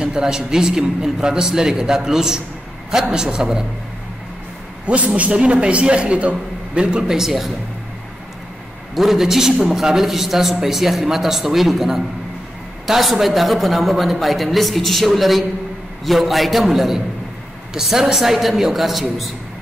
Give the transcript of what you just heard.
ته راشي. دې کې in progress لري که دا close شو، ختمه شو خبره. اوس مشتری نه پیسې اخلي، ته بالکل پیسې اخلم. ګوره، د چی شي په مقابل کې چې تاسو پیسې اخلي، ما تاسو ته ویلو که نه، تاسو باید د هغه په نامه باندې په item list کې څه شی ولرئ؟ یو item ولرئ، که service item یو کار چې اوسي.